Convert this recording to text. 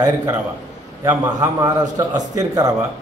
जाहीर करावा, या महामहाराष्ट्र अस्थिर करावा.